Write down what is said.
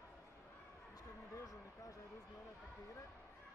Viš kad mu dežurni kaže, ajde uzmi ove papire.